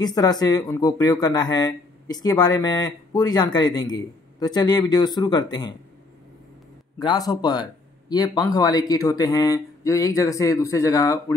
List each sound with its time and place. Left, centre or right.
0.0 s speech: centre
7.0 s speech: centre